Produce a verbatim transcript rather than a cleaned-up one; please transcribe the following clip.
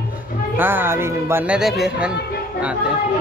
हाँ अभी बनने दे फिर, है आते हैं।